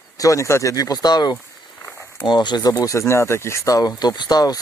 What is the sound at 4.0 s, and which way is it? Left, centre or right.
Speech, left.